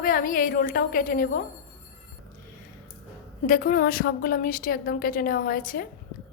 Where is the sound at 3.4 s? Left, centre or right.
Left.